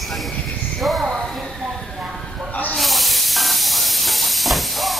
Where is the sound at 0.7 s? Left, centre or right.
Centre.